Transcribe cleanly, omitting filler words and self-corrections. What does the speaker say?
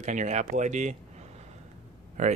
On your Apple ID. Alright,